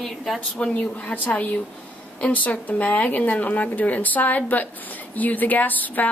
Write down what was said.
That's how you insert the mag, and then I'm not gonna do it inside, but the gas valve.